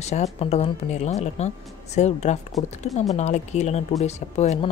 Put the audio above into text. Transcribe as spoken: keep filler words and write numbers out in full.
Share பண்ணுறதாலும் பண்ணிடலாம். இல்லைனா save draft கொடுத்துட்டு நம்ம நாளைக்கு இல்லைனா டூ டேஸ் எப்போ வேணுமோ.